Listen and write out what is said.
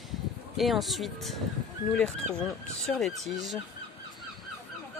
Et ensuite, nous les retrouvons sur les tiges.